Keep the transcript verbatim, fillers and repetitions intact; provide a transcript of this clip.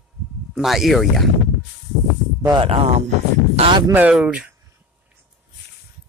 my area. But, um, I've mowed.